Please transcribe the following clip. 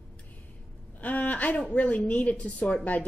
I don't really need it to sort by